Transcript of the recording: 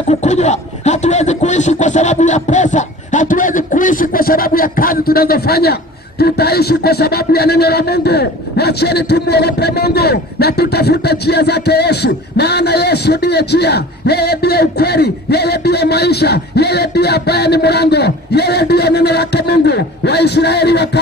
Kukunywa, hatuwezi kuishi kwa sababu ya pesa, hatuwezi kuishi kwa sababu ya kazi tunazofanya. Tutaishi kwa sababu ya neno la Mungu. Wacheni tumuogope Mungu na tutafute njia zake Yesu, maana Yesu ndiye njia, yeye ndiye ukweli, yeye ndiye maisha, yeye ndiye ambaye ni mlango, yeye ndiye neno lake Mungu. Waisraeli.